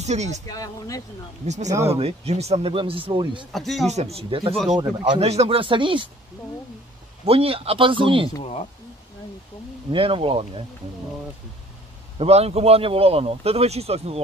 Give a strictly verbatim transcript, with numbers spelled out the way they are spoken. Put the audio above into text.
Si líst. Já ho neznám. My jsme se dohodli, že my se tam nebudeme mezi sebou líst. A ty- Když sem přijde, tak se dohodneme. Ale ne, že tam budeme se líst. Oni a pak zase oni. Mě jenom volala mě. No, jasně. Nebo já nevím, komu, ale mě volala, no. To je tvoje číslo, jak jsem to volal.